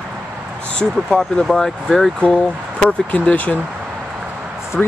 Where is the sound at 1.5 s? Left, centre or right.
Centre.